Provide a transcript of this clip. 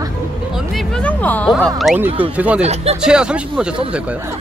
언니 표정 봐. 언니 그 죄송한데 최하 30분만 제가 써도 될까요?